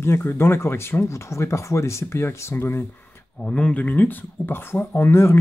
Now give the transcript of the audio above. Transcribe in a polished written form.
Bien que dans la correction, vous trouverez parfois des CPA qui sont donnés en nombre de minutes ou parfois en heures.